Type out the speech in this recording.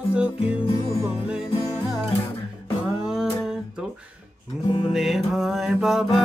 তো কেউ বলে না। তো মনে হয় বাবা।